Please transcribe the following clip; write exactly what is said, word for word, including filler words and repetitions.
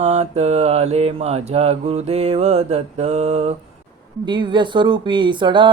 आले माझ्या गुरुदेव दत्त. दिव्य स्वरूपी सडा.